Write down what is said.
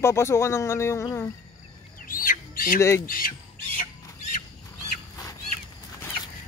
Papasukan ng ano yung ano. Yung leeg.